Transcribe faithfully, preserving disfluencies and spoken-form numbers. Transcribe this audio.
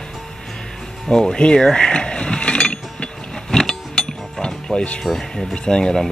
Over here, I'll find a place for everything that I'm